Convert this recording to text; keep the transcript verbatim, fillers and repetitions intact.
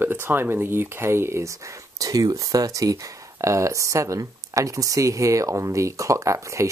But the time in the U K is two thirty-seven, and you can see here on the clock application.